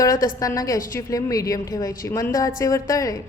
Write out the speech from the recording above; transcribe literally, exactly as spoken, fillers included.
तळत असताना गॅसची flame medium ठेवायची. मंद आचेवर तळले.